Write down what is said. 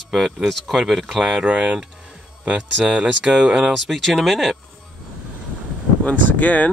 But there's quite a bit of cloud around. But let's go and I'll speak to you in a minute. Once again,